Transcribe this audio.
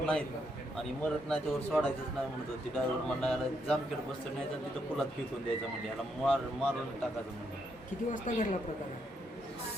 नाहीत आणि मरत नाही त्यावर सोडायचंच नाही म्हणत होती. ड्रायव्हर म्हणला याला जामखेड बसतं न्यायचं आणि तिथं पुलात फेकून द्यायचं म्हणजे याला मारून टाकायचं म्हणजे. किती वाजता घडला प्रकार हा?